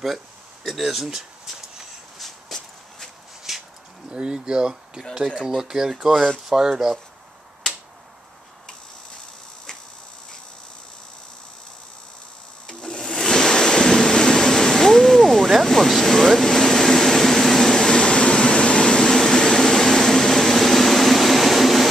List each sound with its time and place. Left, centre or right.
0.7 s speech: centre
2.1 s shuffle: centre
3.5 s a sound: centre
4.1 s speech: right
12.6 s waves: centre
17.7 s a sound: centre